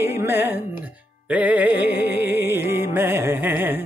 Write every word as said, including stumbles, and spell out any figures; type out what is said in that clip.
Amen. Amen.